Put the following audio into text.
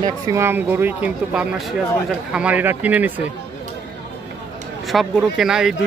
Maximum গরুই কিন্তু পাবনা সিরাজগঞ্জের খামারিরা কিনে নিছে। সব গরু কেনা এই দুই।